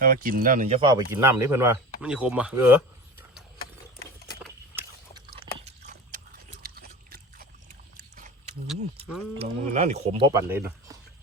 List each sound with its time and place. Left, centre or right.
0.0 s speech: right; by 2.7 s centre
4.4 s a sound: centre; by 7.4 s right
7.9 s pig: right
9.3 s speech: centre